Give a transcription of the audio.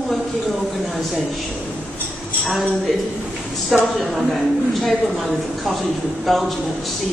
Working organisation, and it started on my dining room table, my little cottage with bulging at the